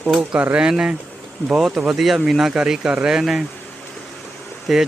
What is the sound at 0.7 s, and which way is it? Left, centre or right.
Speech, centre.